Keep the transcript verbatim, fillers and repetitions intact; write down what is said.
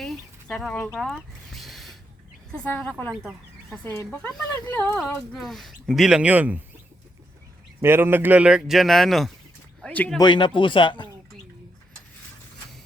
Sara ko ka. Sasara ko lang to. Kasi baka malaglag. Hindi lang yun. Meron nagla-lurk dyan na ano. Chick Ay, hindi boy na pusa. Kobe.